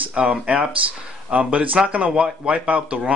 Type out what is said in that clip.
Apps, but it's not going to wipe out the ROM.